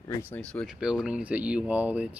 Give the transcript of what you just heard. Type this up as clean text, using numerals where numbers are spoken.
Recently switched buildings at UHaul. It's